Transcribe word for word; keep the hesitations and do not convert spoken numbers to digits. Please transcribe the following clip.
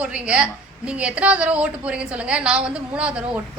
போடுறீங்க. நீங்க எத்தனாவது தடவை ஓட்டு போறீங்கன்னு சொல்லுங்க. நான் வந்து மூணாவது தடவை ஓட்டு.